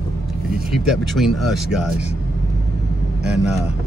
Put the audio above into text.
You keep that between us guys. And